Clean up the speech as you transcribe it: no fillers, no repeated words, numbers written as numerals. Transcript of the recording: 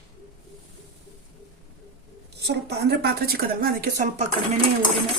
ಸ್ವಲ್ಪ ಅಂದರೆ ಪಾತ್ರೆ ಚಿಕ್ಕದಲ್ವ, ಅದಕ್ಕೆ ಸ್ವಲ್ಪ ಕಡಿಮೆನೇ ಉರಿನ.